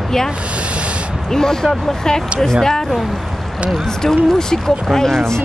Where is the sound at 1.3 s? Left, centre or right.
Centre.